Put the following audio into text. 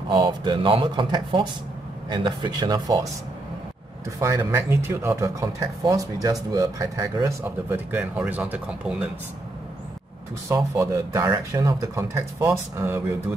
of the normal contact force and the frictional force. To find the magnitude of the contact force, we just do a Pythagoras of the vertical and horizontal components. To solve for the direction of the contact force, we'll do